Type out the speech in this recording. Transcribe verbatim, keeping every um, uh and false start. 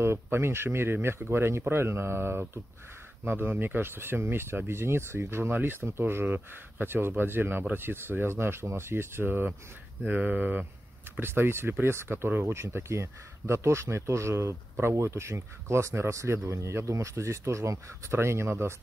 По меньшей мере, мягко говоря, неправильно. А тут надо, мне кажется, всем вместе объединиться. И к журналистам тоже хотелось бы отдельно обратиться. Я знаю, что у нас есть представители прессы, которые очень такие дотошные, тоже проводят очень классные расследования. Я думаю, что здесь тоже вам в стороне не надо.